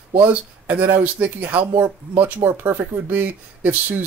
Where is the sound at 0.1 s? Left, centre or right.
Right.